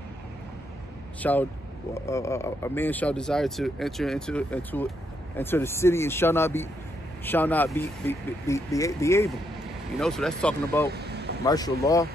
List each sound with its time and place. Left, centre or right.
1.2 s speech: centre
10.9 s vehicle: right
11.4 s speech: centre